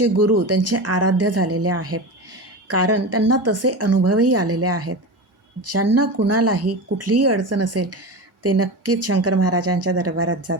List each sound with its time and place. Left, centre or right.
0.0 s speech: right